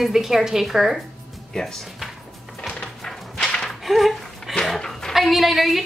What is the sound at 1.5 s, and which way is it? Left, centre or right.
Speech, centre.